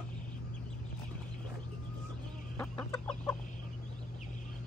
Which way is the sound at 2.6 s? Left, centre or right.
Centre.